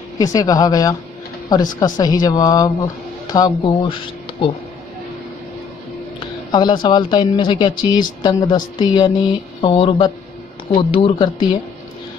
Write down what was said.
किसे कहा गया? और इसका सही जवाब था गोश्त को। अगला सवाल था, इनमें से क्या चीज़ तंगदस्ती यानी गुर्बत को दूर करती है?